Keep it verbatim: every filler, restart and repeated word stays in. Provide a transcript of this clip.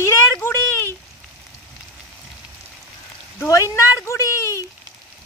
জিরের গুঁড়ি, ধইন্যার গুঁড়ি।